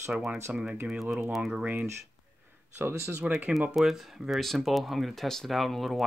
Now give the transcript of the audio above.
So I wanted something that gave me a little longer range. So this is what I came up with. Very simple. I'm going to test it out in a little while.